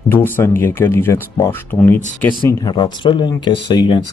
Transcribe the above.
դուրս են եկել իրենց պաշտոնից, կեսին հեռացրել են, կեսը իրենց։